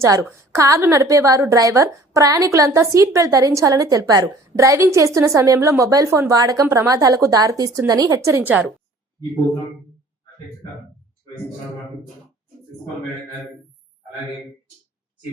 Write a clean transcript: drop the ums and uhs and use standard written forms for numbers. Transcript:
కార్లు నడిపేవారు, driver, ప్రయాణికులంతా seat belt ధరించాలని తెలిపారు. డ్రైవింగ్ చేస్తున్న సమయంలో మొబైల్ ఫోన్ వాడకం ప్రమాదాలకు దారితీస్తుందని హెచ్చరించారు. ఈ ప్రోగ్రాం అధ్యక్షత వహిస్తున్నటువంటి ప్రిన్సిపల్ మేడం గారికి, అలాగే.